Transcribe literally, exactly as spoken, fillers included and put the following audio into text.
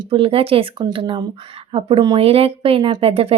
సింపుల్గా చేసుకుంటున్నాము. అప్పుడు మొయ్యలేకపోయినా పెద్ద పెద్ద.